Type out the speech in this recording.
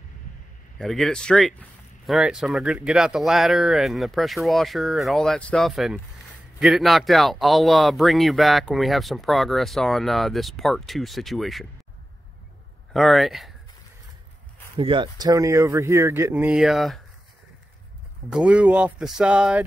Got to get it straight. All right, so I'm gonna get out the ladder and the pressure washer and all that stuff and get it knocked out. I'll bring you back when we have some progress on this part two situation. All right, we got Tony over here getting the glue off the side.